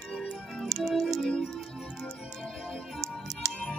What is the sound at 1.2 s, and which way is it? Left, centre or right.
Music, centre.